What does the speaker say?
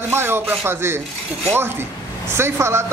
Maior para fazer o corte, sem falar